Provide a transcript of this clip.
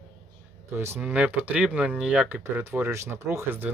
Тобто не потрібно ніякий перетворювач напруги з.